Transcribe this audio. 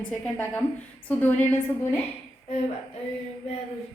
ഒക്കെ ഉണ്ടാക്കാം. സുധൂനാണ്. സുധൂനെ വേറെ.